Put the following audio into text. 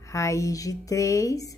Raiz de 3.